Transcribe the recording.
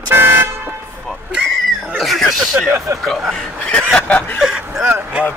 Fuck. Shit, I forgot. My